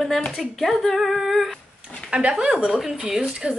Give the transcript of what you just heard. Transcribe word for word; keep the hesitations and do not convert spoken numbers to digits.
Them together. I'm definitely a little confused because